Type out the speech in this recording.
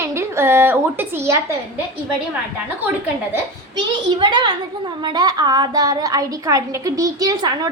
എൻഡിൽ വോട്ട് ചെയ്യാത്തവരുടെ ഇവിടെയുമായിട്ടാണ് കൊടുക്കേണ്ടത്. പിന്നെ ഇവിടെ വന്നിട്ട് നമ്മുടെ ആധാർ, ID കാർഡിന്റെ ഒക്കെ ഡീറ്റെയിൽസ് ആണ്.